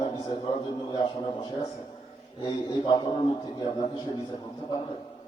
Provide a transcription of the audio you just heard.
বিচার করার জন্য ওই আসনে বসে আছে, এই পাথরের মূর্তি কি আপনাকে সে বিচার করতে পারবে?